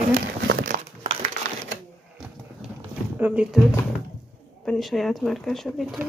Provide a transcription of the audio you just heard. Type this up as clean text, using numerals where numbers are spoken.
Öblítőt. Penny saját márkás öblítő.